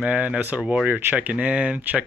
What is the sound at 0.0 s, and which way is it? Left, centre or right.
Speech, right.